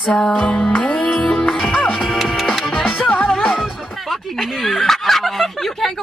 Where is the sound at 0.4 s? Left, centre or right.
Left.